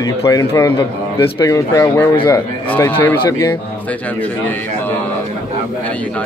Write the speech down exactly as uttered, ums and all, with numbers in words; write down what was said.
You played in front of a, this big of a crowd. Where was that? State championship game? State championship game uh, in the United.